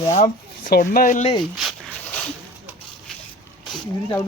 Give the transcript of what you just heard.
ഞാൻ சொன்னല്ലേ. ഇതിന്.